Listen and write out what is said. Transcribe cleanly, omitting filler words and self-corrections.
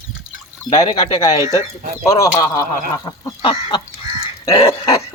Direct attack आहे इथं. अरे हा हा हा हा.